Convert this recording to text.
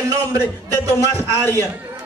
El nombre de Tomás Arias.